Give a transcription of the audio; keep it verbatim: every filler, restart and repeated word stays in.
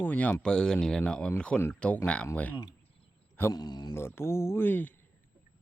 อ้ยอมเปิดนี่แหละเนาะว่ามันคนตกน้ำเว้ย หึมโดดปุ้ย。